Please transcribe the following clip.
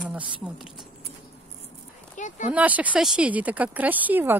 На нас смотрит. У наших соседей-то как красиво.